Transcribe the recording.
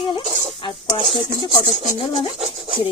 গেলে আর কড়া থেকে কিন্তু কত সুন্দরভাবে ছেড়ে।